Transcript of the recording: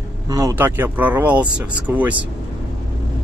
Ну, так я прорвался сквозь.